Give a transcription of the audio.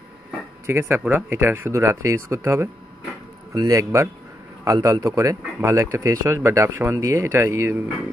ঠিক আছে আপুরা, এটা শুধু রাত্রে ইউজ করতে হবে, অনলি একবার আলতো আলতো করে ভালো একটা ফেস ওয়াশ বা ডাব সাবান দিয়ে এটা।